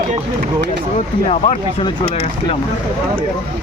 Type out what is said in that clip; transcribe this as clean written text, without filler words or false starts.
তুমি আবার পিছনে চলে গেছিলাম।